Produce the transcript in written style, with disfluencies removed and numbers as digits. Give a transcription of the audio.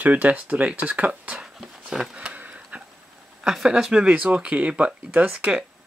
Two disc director's cut. So I think this movie is okay, but it does get